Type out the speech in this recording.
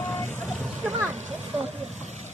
Come on.